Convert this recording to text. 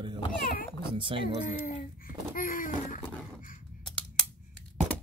It was insane, wasn't it?